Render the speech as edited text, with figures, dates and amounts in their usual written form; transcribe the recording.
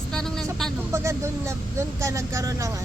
Tanong ng So, tanong. kumbaga doon ka nagkaroon ng